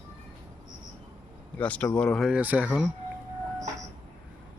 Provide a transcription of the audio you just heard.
গাছটা বড় হয়ে গেছে এখন।